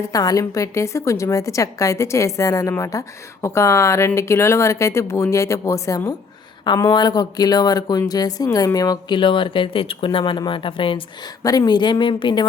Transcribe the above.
తాలింపు పెట్టేసి కొంచెం అయితే చెక్క అయితే చేశాను అనమాట. ఒక 2 కిలోల వరకు అయితే బూందీ అయితే పోసాము. అమ్మ వాళ్ళకి 1 కిలో వరకు ఉంచేసి ఇంకా మేము 1 కిలో వరకు అయితే తెచ్చుకున్నాం అనమాట ఫ్రెండ్స్. మరి మీరేమేం పిండి